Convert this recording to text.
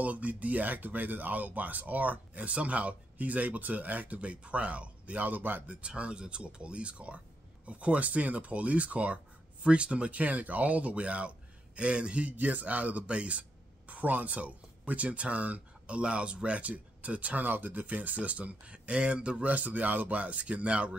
Of the deactivated Autobots are, and somehow he's able to activate Prowl, the Autobot that turns into a police car. Of course, seeing the police car freaks the mechanic all the way out, and he gets out of the base pronto, which in turn allows Ratchet to turn off the defense system, and the rest of the Autobots can now